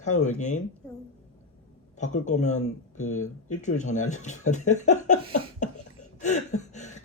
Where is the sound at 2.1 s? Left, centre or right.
Left.